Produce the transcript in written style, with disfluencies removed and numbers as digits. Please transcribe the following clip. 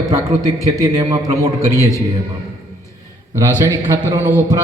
પ્રાકૃતિક ખેતીને એમાં પ્રમોટ કરીએ છીએ. એમાં રાસાયણિક ખાતરોનો વપરાશ.